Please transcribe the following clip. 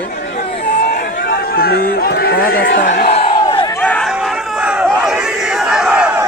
तुम्ही पाहत असताल.